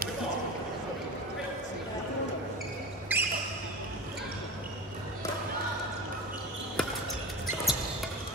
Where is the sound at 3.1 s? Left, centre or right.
Centre.